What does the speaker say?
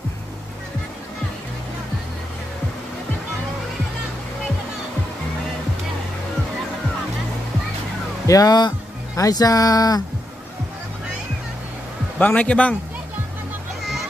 Ya, Aisyah. Bang naik ya, Bang.